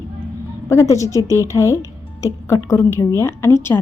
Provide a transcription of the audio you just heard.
बघा, त्याचे जे देठ आहे ते कट करून घेऊया आणि 4.